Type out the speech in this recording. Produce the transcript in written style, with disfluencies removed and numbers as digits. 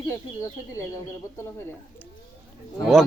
ফ্রিজে থই দিলে যাও করে বোতল করে। ওর।